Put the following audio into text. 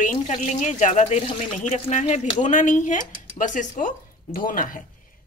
Drain कर लेंगे, ज़्यादा देर हमें नहीं रखना है, भिगोना नहीं है, बस इसको धोना है।